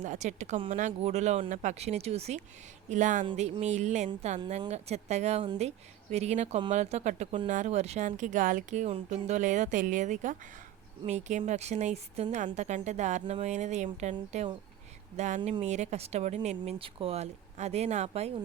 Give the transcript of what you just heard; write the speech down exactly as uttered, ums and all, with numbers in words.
ఆ చెట్టు కొమ్మన గూడులో ఉన్న పక్షిని చూసి ఇలా అంది. మీ ఇల్లు ఎంత అందంగా చెత్తగా ఉంది. విరిగిన కొమ్మలతో కట్టుకున్నారు. వర్షానికి గాలికి ఉంటుందో లేదో తెలియదు. ఇక మీకేం రక్షణ ఇస్తుంది? అంతకంటే దారుణమైనది ఏమిటంటే దాన్ని మీరే కష్టపడి నిర్మించుకోవాలి. అదే నాపై.